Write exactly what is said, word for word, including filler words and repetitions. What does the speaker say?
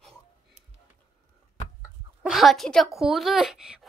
와, 진짜 고수.